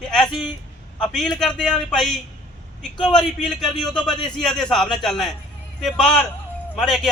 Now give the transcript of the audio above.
تے اسیں اپیل کردے آ وی بھائی اکو واری اپیل کرنی، اوہ توں بعد اسیں ایہدے حساب نال چلنا ہے۔ تے باہر ماڑے اگے۔